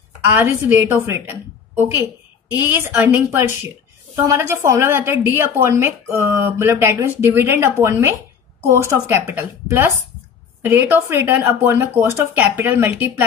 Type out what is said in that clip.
R is rate of return, okay, E is earning per share. तो हमारा जो formula बनाता है डी अपॉन में मतलब that means dividend upon में cost of capital plus rate of return upon में cost of capital multiply.